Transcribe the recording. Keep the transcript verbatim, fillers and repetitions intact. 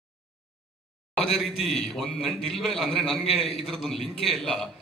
ಯಾವುದೇ ರೀತಿ ಒಂದ್ ನಂಟು ಇಲ್ವೇ ಇಲ್ಲ. ಅಂದ್ರೆ ನನ್ಗೆ ಇದ್ರದ್ದೊಂದು ಲಿಂಕೇ ಇಲ್ಲ.